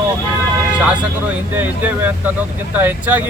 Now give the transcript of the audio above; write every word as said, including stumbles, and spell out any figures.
ಶಾಸಕರು ಹಿಂದೆ ಇದ್ದೇವೆ ಅಂತ ಅನ್ನೋದಕ್ಕಿಂತ ಹೆಚ್ಚಾಗಿ.